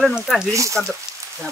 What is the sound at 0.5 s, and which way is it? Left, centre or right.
Speech, right.